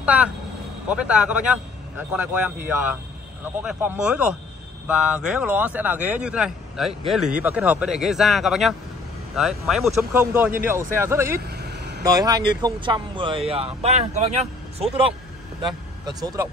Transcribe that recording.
Có Beta các bác nhá. Đấy, con này của em thì nó có cái form mới rồi. Và ghế của nó sẽ là ghế như thế này. Đấy, ghế lỉ và kết hợp với lại ghế da các bác nhá. Đấy, máy 1.0 thôi, nhiên liệu xe rất là ít. Đời 2013 các bác nhá. Số tự động. Đây, cần số tự động.